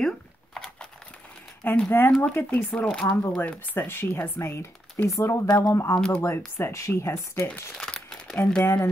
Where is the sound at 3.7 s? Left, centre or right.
Left.